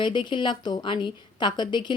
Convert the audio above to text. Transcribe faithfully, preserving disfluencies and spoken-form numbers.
वेळ देखील लागतो आणि ताकद देखील.